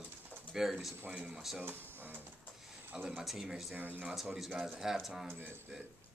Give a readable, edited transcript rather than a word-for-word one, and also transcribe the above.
Very disappointed in myself. I let my teammates down. You know, I told these guys at halftime that